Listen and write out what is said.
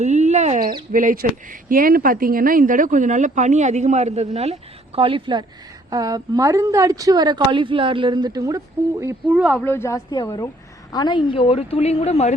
நல்ல விளைச்சல். ஏன்னு பார்த்தீங்கன்னா இந்த இடம் கொஞ்சம் நல்ல பனி அதிகமாக இருந்ததுனால காலிஃப்ளவர் மருந்து அடித்து வர காலிஃப்ளவர்ல இருந்துட்டும் கூட புழு அவ்வளோ ஜாஸ்தியாக வரும். ஆனால் இங்கே ஒரு துளியும் கூட மருந்து.